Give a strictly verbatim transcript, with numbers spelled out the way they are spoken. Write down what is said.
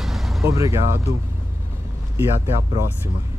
Obrigado e até a próxima.